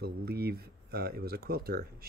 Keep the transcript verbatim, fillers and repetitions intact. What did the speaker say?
Believe uh, it was a quilter.